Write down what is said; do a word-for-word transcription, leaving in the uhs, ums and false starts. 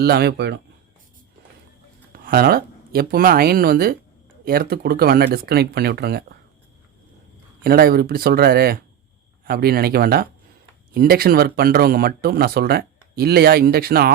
எல்லாமே போயிடும். அதனால் எப்போவுமே அயன் வந்து எர்த்து கொடுக்க வேண்டாம், டிஸ்கனெக்ட் பண்ணி விட்ருங்க. என்னடா இவர் இப்படி சொல்கிறாரு அப்படின்னு நினைக்க வேண்டாம். இண்டக்ஷன் ஒர்க் பண்ணுறவங்க மட்டும் நான் சொல்கிறேன். இல்லையா இண்டக்ஷனை.